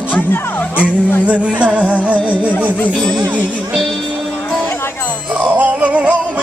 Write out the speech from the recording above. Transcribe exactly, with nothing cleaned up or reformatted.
You in the night. All alone.